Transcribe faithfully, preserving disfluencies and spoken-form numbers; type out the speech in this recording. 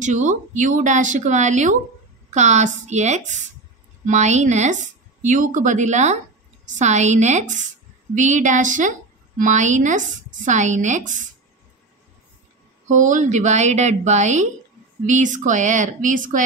To you டேஷுக்கு value cos X minus யூக்கு பதிலாக sine x, v dash minus sine x whole divided by v square. V square.